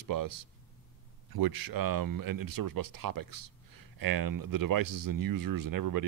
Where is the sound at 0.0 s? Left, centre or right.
Right.